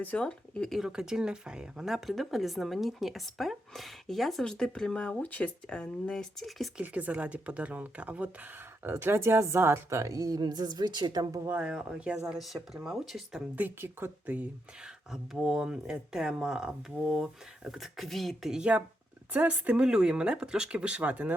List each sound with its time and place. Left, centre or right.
0.0 s speech: centre
0.7 s speech: centre; by 5.5 s left
5.6 s speech: centre
6.8 s speech: right
8.8 s a woman's voice: right
11.6 s speech: centre
12.3 s speech: centre
13.6 s speech: right
15.1 s speech: centre
18.5 s speech: centre